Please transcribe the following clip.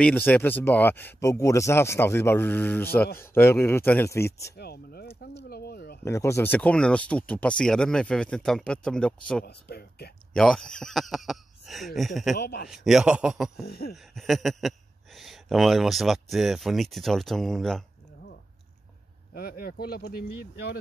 Bil och så är jag plötsligt bara går det så här snabbt, så bara så då är rutan helt vit. Ja, men det kan det väl ha varit då. Men det konstigt, sen kom det något stort och passerade mig, för jag vet inte, han berättade om det också. Ja, spöke. Ja. Spöket Robert. Ja. Det måste varit från 90-talet någon gång där. Jaha. Jag kollar på din video. Ja, det.